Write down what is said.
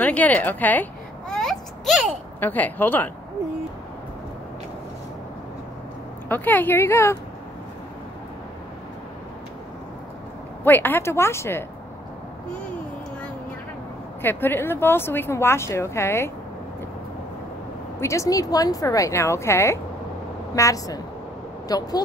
I'm gonna get it, okay? Let's get it. Okay, hold on. Okay, here you go. Wait, I have to wash it. Okay, put it in the bowl so we can wash it, okay? We just need one for right now, okay? Madison, don't pull.